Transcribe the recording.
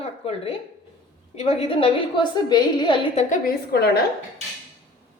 ಹಾಕ್ಕೊಳ್ರಿ. ಇವಾಗ ಇದು ನವಿಲು ಕೋಸು ಬೇಯಲಿ, ಅಲ್ಲಿ ತನಕ ಬೇಯಿಸ್ಕೊಳ್ಳೋಣ.